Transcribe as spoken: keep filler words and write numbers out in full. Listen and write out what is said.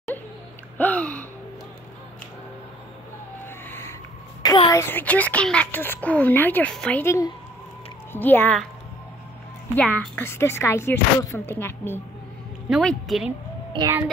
Guys, we just came back to school. Now you're fighting? Yeah. Yeah, because this guy here threw something at me. No, I didn't. And